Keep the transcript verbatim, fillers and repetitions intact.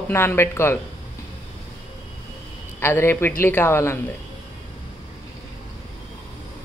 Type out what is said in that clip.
నానబెట్టుకోవాలి. అది రేపు ఇడ్లీ కావాలంది.